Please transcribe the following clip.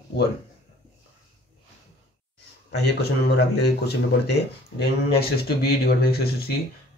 1। आइए question number अगले question में पढ़ते हैं। Then x to b divide by x to c।